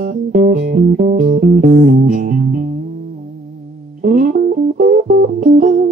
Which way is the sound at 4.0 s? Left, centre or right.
Right.